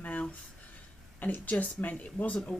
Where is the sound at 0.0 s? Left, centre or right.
Left.